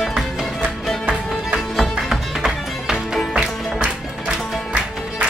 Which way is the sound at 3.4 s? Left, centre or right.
Centre.